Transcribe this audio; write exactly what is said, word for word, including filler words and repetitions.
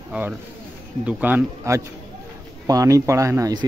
और दुकान आज पानी पड़ा है ना, इसी।